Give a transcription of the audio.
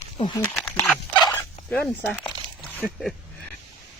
โอ้โห เกินซะ